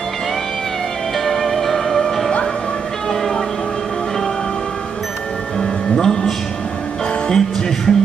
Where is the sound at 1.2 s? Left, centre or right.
Centre.